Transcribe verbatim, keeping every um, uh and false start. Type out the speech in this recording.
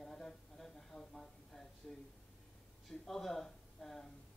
I don't, I don't know how it might compare to, to other um,